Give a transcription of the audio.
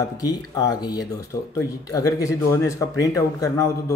आपकी आ गई है दोस्तों। तो अगर किसी दोस्त ने इसका प्रिंट आउट करना हो तो।